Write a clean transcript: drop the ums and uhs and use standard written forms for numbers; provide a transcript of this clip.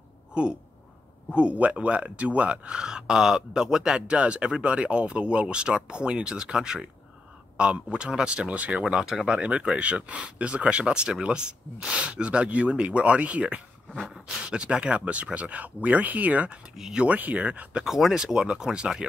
Who? Who? What? What? Do what? But what that does, everybody all over the world will start pointing to this country. We're talking about stimulus here. We're not talking about immigration. This is a question about stimulus. This is about you and me. We're already here. Let's back it up, Mr. President. We're here. You're here. The corn is, well, the corn is not here.